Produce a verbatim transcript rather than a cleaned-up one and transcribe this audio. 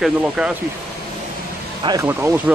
Bekende locaties. Eigenlijk alles wel.